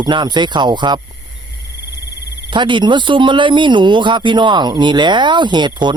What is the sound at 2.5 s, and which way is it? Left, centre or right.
Speech, centre.